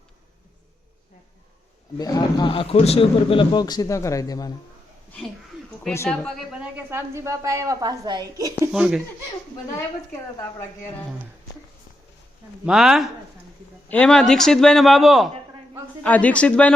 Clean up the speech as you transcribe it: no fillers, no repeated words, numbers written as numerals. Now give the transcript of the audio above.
આ ખુરશી ઉપર પેલા પગ સીધા કરાવી દે મને. પેંડા પગે બધા કે શામજી બાપા એવા પાછા આવી કે. કોણ કે? બધા એમ જ કહેતા હતા આપણા ઘેર. માં, એમાં દીક્ષિતભાઈ નો બાબો, આ દીક્ષિતભાઈ.